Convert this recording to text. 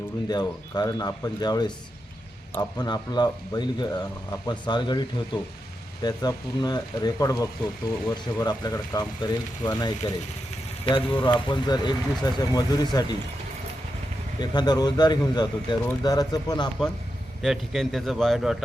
निवडून द्यावं, कारण आपण ज्यावेळेस आपण आपला बैल आपण सालगडी ठेवतो, त्याचा पूर्ण रेकॉर्ड बघतो, तो वर्षभर आपल्याकडे काम करेल किंवा नाही करेल. त्याचबरोबर आपण जर एक दिवसाच्या मजुरीसाठी एखादा रोजदार घेऊन जातो, त्या रोजदाराचं पण आपण त्या ठिकाणी त्याचा बायोडाटा.